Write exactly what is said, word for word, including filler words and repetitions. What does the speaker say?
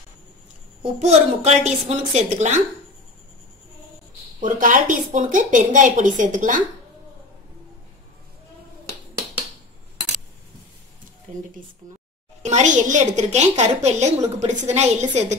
உப்பு ஒரு முக்கால் டீஸ்பூனுக்கு சேர்த்துக்கலாம். ஒரு கால் டீஸ்பூனுக்கு பெருங்காய பொடி சேர்த்துக்கலாம். ரெண்டு டீஸ்பூன். இது மாதிரி எள்ளு எடுத்திருக்கேன், கருப்பு எள்ளு. உங்களுக்கு பிடிச்சதுன்னா எள்ளு சேர்த்து.